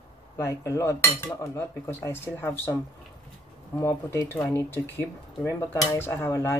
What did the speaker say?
Like a lot, but it's not a lot because I still have some more potato I need to cube. Remember guys, I have a large.